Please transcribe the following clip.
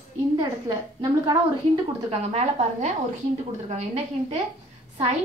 இந்த இடத்துல நம்மளுக்கான ஒரு ஹிண்ட் கொடுத்துருக்காங்க. மேலே பாருங்க, ஒரு ஹிண்ட் கொடுத்துருக்காங்க. என்ன ஹிண்ட்டு? சைன்.